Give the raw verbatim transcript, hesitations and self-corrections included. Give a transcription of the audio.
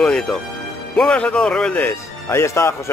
Bonito. Muy buenas a todos, rebeldes. Ahí está José.